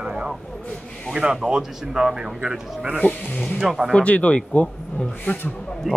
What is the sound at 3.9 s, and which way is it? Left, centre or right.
Speech, left.